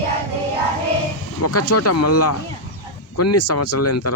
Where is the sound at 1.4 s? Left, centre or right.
Left.